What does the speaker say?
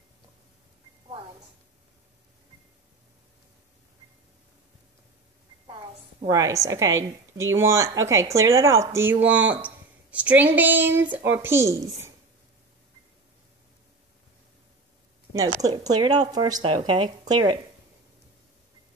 One. Rice. Rice. Okay. Do you want, okay, clear that off. Do you want string beans or peas? No, clear it off first though, okay? Clear it.